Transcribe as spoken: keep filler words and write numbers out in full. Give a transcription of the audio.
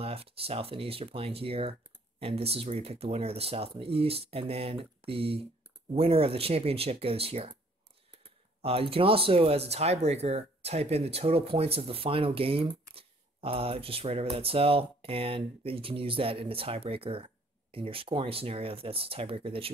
Left, South and East are playing here, and this is where you pick the winner of the South and the East, and then the winner of the championship goes here. Uh, you can also, as a tiebreaker, type in the total points of the final game, uh, just right over that cell, and you can use that in the tiebreaker in your scoring scenario if that's the tiebreaker that you